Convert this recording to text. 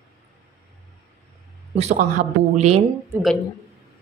Gusto kang habulin, yung ganyan.